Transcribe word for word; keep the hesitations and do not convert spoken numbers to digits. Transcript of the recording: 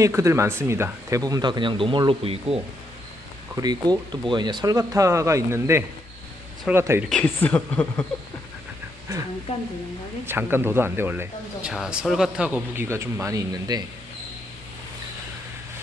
스네이크들 많습니다. 대부분 다 그냥 노멀로 보이고, 그리고 또 뭐가 있냐, 설가타가 있는데 설가타 이렇게 있어. 잠깐 두는 거겠지. 잠깐 둬도 안 돼 원래. 자, 설가타 거북이가 좀 많이 있는데.